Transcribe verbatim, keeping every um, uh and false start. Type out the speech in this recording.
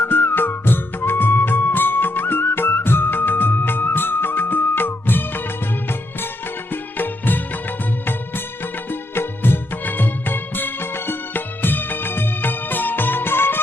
(no speech)